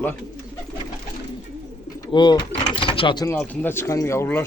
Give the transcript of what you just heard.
O çatının altında çıkan yavrular.